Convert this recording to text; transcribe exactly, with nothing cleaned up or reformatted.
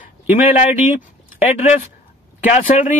Email I D, address, क्या salary.